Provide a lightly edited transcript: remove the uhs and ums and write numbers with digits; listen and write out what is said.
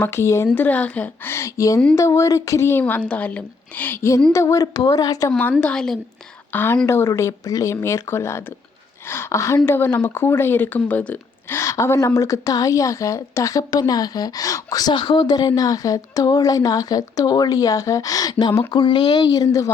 நமக்கு எதிராக எந்த ஒரு கிரியை வந்தாலும், எந்த ஒரு போராட்டம் வந்தாலும் ஆண்டவருடைய பிள்ளையை மேற்கொள்ளாது. ஆண்டவர் நம்ம கூட இருக்கும்போது அவர் நம்மளுக்கு தாயாக, தகப்பனாக, சகோதரனாக, தோழனாக, தோழியாக நமக்குள்ளே இருந்து.